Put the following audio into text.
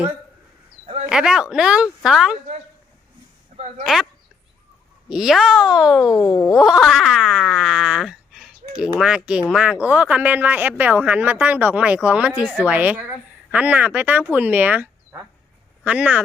แอ๊บแบ๊ว หนึ่ง สอง แอ๊บ โย่ ว้า เก่งมาก เก่งมาก โอ้ กะแม่นว่าแอ๊บแบ๊วหันมาทางดอกไม้ของมันสิสวย หันหน้าไปทางพุ้นแหม หันหน้า